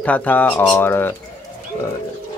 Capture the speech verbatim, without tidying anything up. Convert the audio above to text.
था और।